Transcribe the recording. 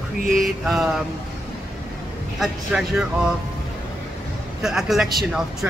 Create a treasure of a collection of